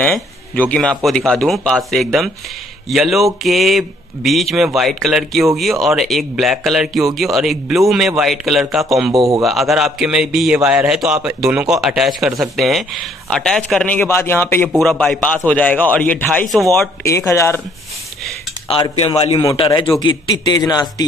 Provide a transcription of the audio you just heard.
हैं, जो कि मैं आपको दिखा दूं पास से एकदम। येलो के बीच में वाइट कलर की होगी और एक ब्लैक कलर की होगी और एक ब्लू में वाइट कलर का कॉम्बो होगा। अगर आपके में भी ये वायर है तो आप दोनों को अटैच कर सकते हैं। अटैच करने के बाद यहाँ पे ये पूरा बाईपास हो जाएगा और ये 250 what 1000 RPM वाली मोटर है जो कि इतनी तेज नाचती।